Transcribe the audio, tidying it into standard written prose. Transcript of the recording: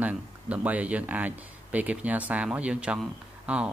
ហ្នឹងដើម្បីឲ្យយើងអាចពេលគេផ្ញើសារមកយើងចង់អូ។